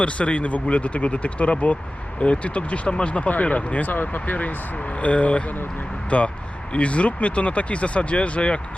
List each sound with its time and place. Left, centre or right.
0.0 s speech: left